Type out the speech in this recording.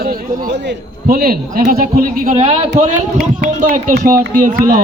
খলিল, দেখা যাক খলিল কি করে। হ্যাঁ, খলিল খুব সুন্দর একটা শট দিয়েছিল।